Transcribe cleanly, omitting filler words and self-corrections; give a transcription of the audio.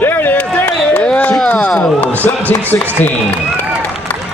There it is, there it is. Yeah. 17-16.